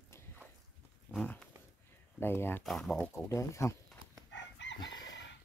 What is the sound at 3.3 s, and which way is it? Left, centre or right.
Speech, left.